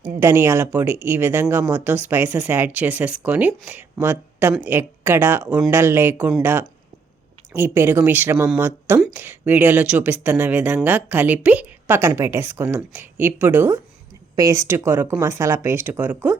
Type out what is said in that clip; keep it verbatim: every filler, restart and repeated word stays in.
ధనియాల పొడి. ఈ విధంగా మొత్తం స్పైసెస్ యాడ్ చేసేసుకొని మొత్తం ఎక్కడ ఉండలు లేకుండా ఈ పెరుగు మిశ్రమం మొత్తం వీడియోలో చూపిస్తున్న విధంగా కలిపి పక్కన పెట్టేసుకుందాం. ఇప్పుడు పేస్ట్ కొరకు, మసాలా పేస్ట్ కొరకు.